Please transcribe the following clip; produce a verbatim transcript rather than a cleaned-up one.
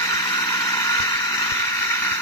(no speech)